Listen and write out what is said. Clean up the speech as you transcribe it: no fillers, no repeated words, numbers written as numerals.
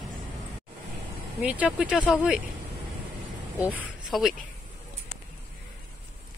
めちゃくちゃ寒い。オフ、寒い。